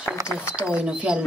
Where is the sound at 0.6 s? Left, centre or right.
Centre.